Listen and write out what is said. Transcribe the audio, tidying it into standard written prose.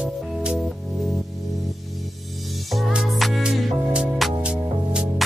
(no speech)